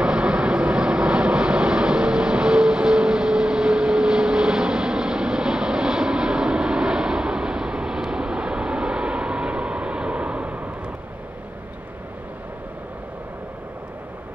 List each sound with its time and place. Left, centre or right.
0.0 s vehicle: centre